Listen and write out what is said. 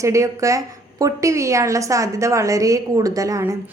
ചെടിയൊക്കെ പൊട്ടി വീഴാനുള്ള സാധ്യത വളരെ കൂടുതലാണ്.